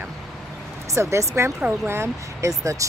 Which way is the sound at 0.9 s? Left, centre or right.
Right.